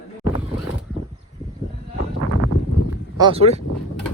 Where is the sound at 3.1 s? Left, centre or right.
Centre.